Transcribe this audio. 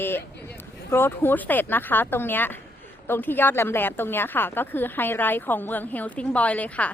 โรดฮูเซตนะคะ ตรงเนี้ย ตรงที่ยอดแหลมๆตรงเนี้ยค่ะ ก็คือไฮไลท์ของเมืองเฮลซิงบอยเลยค่ะ